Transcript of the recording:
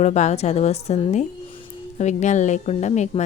కూడా బాగా చదువు వస్తుంది. విఘ్నాలు లేకుండా మీకు.